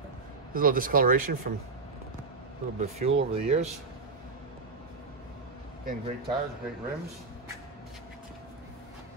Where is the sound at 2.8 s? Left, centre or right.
Centre.